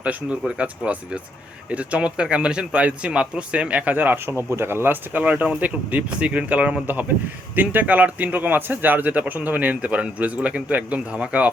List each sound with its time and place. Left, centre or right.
0.0 s a man's voice: centre